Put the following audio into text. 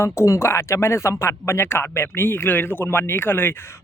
องกรุงก็อาจจะไม่ได้สัมผัสบรรยากาศแบบนี้อีกเลยนะทุกคนวันนี้ก็เลย